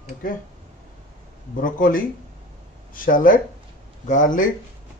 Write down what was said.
Okay, broccoli, shallot, garlic.